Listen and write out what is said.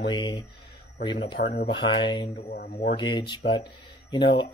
Or even a partner behind or a mortgage. But, you know,